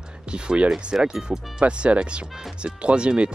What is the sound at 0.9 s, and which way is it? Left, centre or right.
Speech, right.